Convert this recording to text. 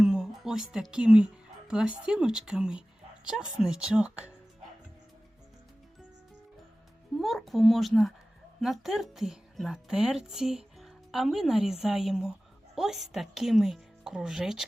Ось такими пластиночками часничок. Моркву можна натерти на терці, а ми нарізаємо ось такими кружечками.